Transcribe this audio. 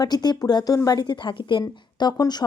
পুরাতন বাড়িতে থাকিতেন তখন।